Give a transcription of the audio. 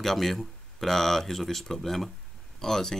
mesmo para resolver esse problema. Ó,